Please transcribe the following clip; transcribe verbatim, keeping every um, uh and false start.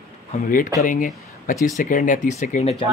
हम वेट करेंगे पच्चीस सेकेंड या तीस सेकेंड या चालीस।